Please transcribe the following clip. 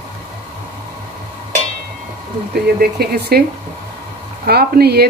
तो ये देखें, इसे आपने ये।